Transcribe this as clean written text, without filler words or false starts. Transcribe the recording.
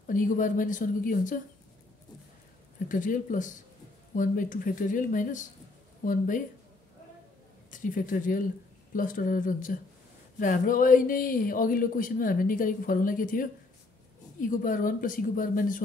अनि eco power minus वानको के हुन्छ? Factorial plus 1 by 2 factorial minus 1 by 3 factorial plus dot हुन्छ। र हाम्रो अहिले नै अघिल्लो क्वेसनमा हामीले निकालेको फर्मुला के थियो? Eco power one plus eco power minus.